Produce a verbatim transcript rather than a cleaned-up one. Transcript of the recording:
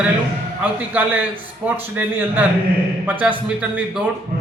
કરેલું. આવતીકાલે સ્પોર્ટ્સ ડેની અંદર પચાસ મીટરની દોડ.